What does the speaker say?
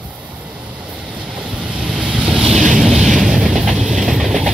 (no speech)